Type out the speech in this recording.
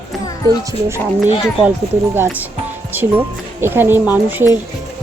ঢুকতেই ছিল সামনেই যে কল্পতরু গাছ ছিল, এখানে মানুষের।